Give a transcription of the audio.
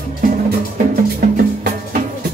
(no speech)